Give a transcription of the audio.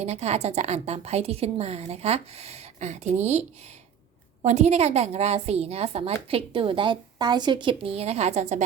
นะคะ อาจารย์จะอ่านตามไพ่ที่ขึ้นมานะคะ ทีนี้ วันที่ในการแบ่งราศีนะคะสามารถคลิกดูได้ใต้ชื่อคลิปนี้นะคะอาจารย์จะแบ่ง